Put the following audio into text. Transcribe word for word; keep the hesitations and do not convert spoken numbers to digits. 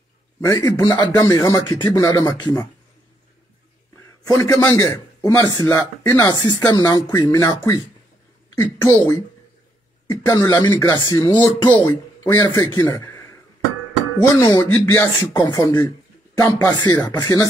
Mais ibn Adam e rama kiti ibn Adam kima. Fonike mange Omar Silla ina système nan kui mina kui itori itanu Lamine Grassi wo tori o yɛrɛ fe kina wono yibiasi confondu temps passé là parce que na.